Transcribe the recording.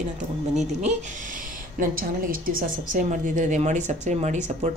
ತೊಗೊಂಡು ಬಂದಿದ್ದೀನಿ. ನನ್ನ ಚಾನಲ್ಗೆ ಇಷ್ಟು ದಿವಸ ಸಬ್ಸ್ಕ್ರೈಬ್ ಮಾಡದಿದ್ದರೆ ದಯಮಾಡಿ ಸಬ್ಸ್ಕ್ರೈಬ್ ಮಾಡಿ, ಸಪೋರ್ಟ್.